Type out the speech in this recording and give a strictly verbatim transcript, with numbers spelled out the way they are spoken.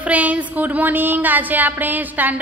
Friends, good morning. આજે આપણે standard.